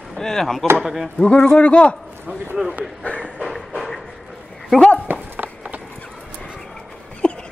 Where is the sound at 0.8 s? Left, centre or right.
Centre.